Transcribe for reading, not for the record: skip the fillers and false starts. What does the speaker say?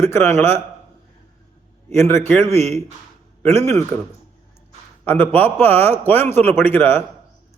இருக்கிறாங்களா என்ற கேள்வி எழும்பி நிற்கிறது. அந்த பாப்பா கோயம்புத்தூரில் படிக்கிறா.